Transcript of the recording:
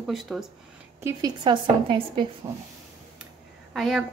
Gostoso. Que fixação tem esse perfume. Aí